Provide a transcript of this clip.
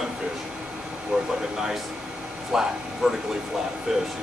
Sunfish, where it's like a nice, flat, vertically flat fish.